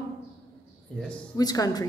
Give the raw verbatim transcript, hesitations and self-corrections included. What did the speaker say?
Yes. Which country?